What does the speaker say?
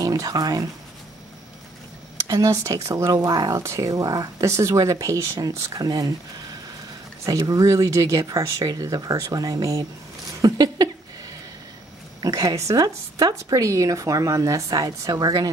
Time. And this takes a little while to, this is where the patience come in. So I really did get frustrated the first one I made. Okay, so that's pretty uniform on this side. So we're going to